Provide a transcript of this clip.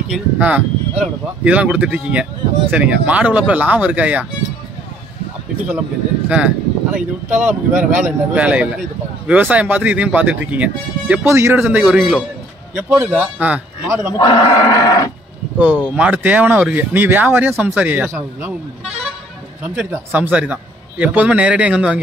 இதெல்லாம் கொடுத்துட்டு இருக்கீங்க. சரிங்க. மாடு வளர்ப்புல லாபம் இருக்கா ஐயா? அப்படின்னு சொல்ல முடியாது. ஆனா இது விட்டாலும் நமக்கு வேற வேலை இல்லை. வேலை இல்லை. விவசாயம் பார்த்துட்டு இதையும் பார்த்துட்டு இருக்கீங்க. எப்போது ஈரோடு சந்தைக்கு வருவீங்களோ? எப்போது இல்லை. மாடு நமக்கு. ஓ, மாடு தேவைன்னா வருவீங்க. நீ வியாபாரியா சம்சாரியா? சம்சாரி தான். சம்சாரி தான். எப்போதுமே நேரடியாக இங்க வந்து வாங்கி.